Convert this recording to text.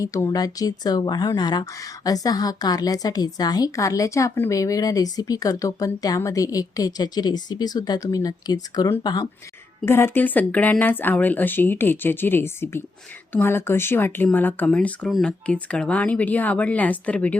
तोंडाची चव वाढवणारा असा हा कारल्याचा ठेचा आहे. कारल्याच्या आपण वेगवेगळ्या रेसिपी करतो, पण त्यामध्ये एक ठेच्याची रेसिपीसुद्धा तुम्ही नक्कीच करून पहा. घरातील सगळ्यांनाच आवडेल अशी ही ठेच्याची रेसिपी तुम्हाला कशी वाटली मला कमेंट्स करून नक्कीच कळवा आणि व्हिडिओ आवडल्यास तर व्हिडिओ.